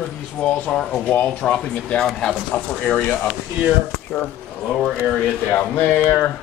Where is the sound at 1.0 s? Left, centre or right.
Left.